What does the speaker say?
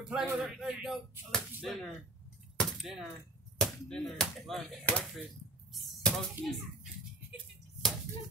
Play with her. There you go. I'll let you play. Dinner, dinner, dinner, lunch, breakfast, protein.